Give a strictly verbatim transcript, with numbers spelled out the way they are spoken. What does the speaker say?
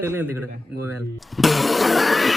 तिकडे गोव्याला.